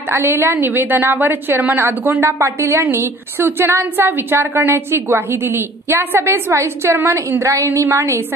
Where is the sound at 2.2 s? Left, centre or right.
Right.